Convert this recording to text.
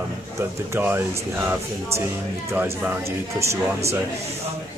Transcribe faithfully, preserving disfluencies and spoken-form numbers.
But the guys we have in the team, the guys around you push you on. So.